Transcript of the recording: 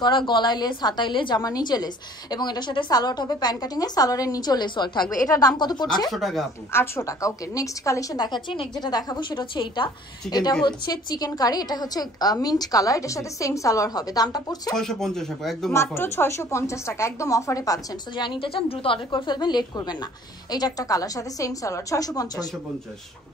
করা, গলায় লেস, হাতায় লেস, জামা নিচে লেস, এবং এটার সাথে সালোয়ার হবে প্যান্ট কাটিং এ, সালোয়ারের নিচেও লেস ওয়ার্ক থাকবে। এটার দাম কত পড়ছে? 800 টাকা আপু। 800 টাকা। ওকে, নেক্সট কালেকশন দেখাচ্ছি। নেক্সট যেটা দেখাবো সেটা হচ্ছে এইটা। এটা হচ্ছে চিকেন কারি, এটা হচ্ছে মিন্ট কালার, এটার সাথে সেম সালোয়ার হবে। দামটা পড়ছে 650 আপু, একদম মাত্র 650 টাকা, একদম অফারে পাচ্ছেন। সো যারা নিতে চান দ্রুত অর্ডার করে ফেলবেন, লেট করবেন না। এইটা একটা কালার, সাথে সেম সালোয়ার, 650। 650।